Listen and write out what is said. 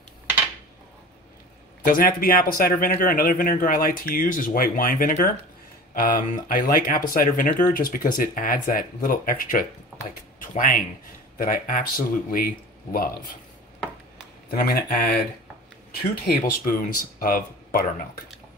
Doesn't have to be apple cider vinegar. Another vinegar I like to use is white wine vinegar. I like apple cider vinegar just because it adds that little extra twang that I absolutely love. Then I'm going to add 2 tablespoons of buttermilk.